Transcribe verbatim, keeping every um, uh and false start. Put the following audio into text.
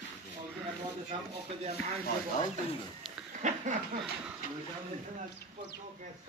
Ozgina bor desam, oqida ham ancha bor.